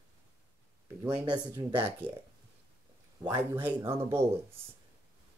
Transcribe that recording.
But you ain't messaged me back yet. Why you hating on the boys?